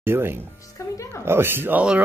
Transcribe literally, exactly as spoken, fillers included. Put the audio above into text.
Doing? She's coming down. Oh, she's all her.